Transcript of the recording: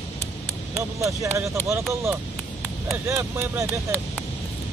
جاب الله شي حاجة تبارك الله. لا جاب، المهم راه بخير.